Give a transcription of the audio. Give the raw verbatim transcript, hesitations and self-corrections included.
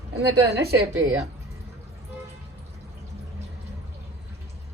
എന്നിട്ട് അതിനെ ഷേപ്പ് ചെയ്യാം.